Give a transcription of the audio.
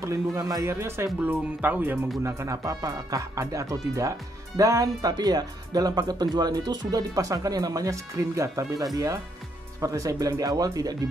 Perlindungan layarnya saya belum tahu ya menggunakan apa, apakah ada atau tidak. Dan tapi ya dalam paket penjualan itu sudah dipasangkan yang namanya screen guard. Tapi tadi ya seperti saya bilang di awal, tidak.